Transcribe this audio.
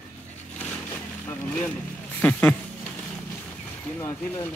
Está sonriendo.